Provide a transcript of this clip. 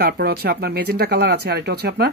তারপর হচ্ছে আপনার মেজেন্টা কালার আছে, আর এটা হচ্ছে আপনার।